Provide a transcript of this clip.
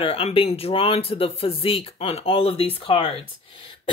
I'm being drawn to the physique on all of these cards.